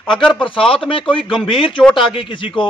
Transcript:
अगर बरसात में कोई गंभीर चोट आ गई किसी को।